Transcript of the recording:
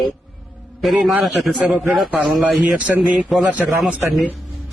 तरी महाराष्ट्रातील सर्व ब्रिडर फार्मला ही एक संधी कोल्हारच्या ग्रामस्थांनी.